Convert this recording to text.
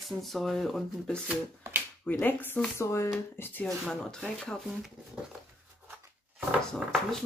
Soll und ein bisschen relaxen soll. Ich ziehe halt mal nur drei Karten. So, jetzt mischen.